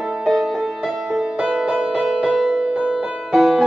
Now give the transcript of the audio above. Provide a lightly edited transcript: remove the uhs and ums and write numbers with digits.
(no speech)